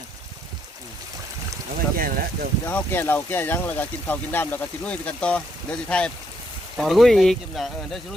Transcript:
เอาไปแก้แล้วเดี๋ยว เดี๋ยวเฮาแก้เราแก้หยังแล้วก็กินข้าวกินน้ำแล้วก็สิลุยไปกันต่อเดี๋ยวสิถ่าย ต่อลุยอีก คลิปหน้าเออเดี๋ยวสิลุย